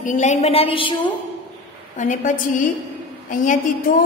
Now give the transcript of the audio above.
Line બનાવીશું અને પછી અહીંયાથી.